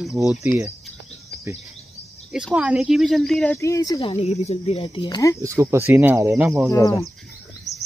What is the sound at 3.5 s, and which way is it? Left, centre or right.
Speech, centre.